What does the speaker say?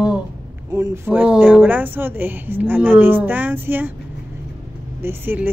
Un fuerte abrazo a la distancia. Decirles.